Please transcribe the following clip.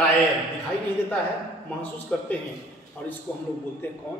दिखाई नहीं देता है, महसूस करते हैं, और इसको हम लोग बोलते हैं कौन?